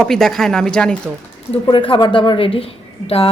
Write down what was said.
Copy দেখায় না, আমি জানি তো। দুপুরের খাবার দাবার রেডি, ডাল।